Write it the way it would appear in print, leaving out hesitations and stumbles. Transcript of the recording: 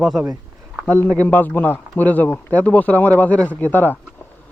বাঁচাবে, নাহলে নাকি আমি বাঁচবো না, মরে যাবো। তো এত বছর আমার বাঁচিয়ে রাখছে কি তারা?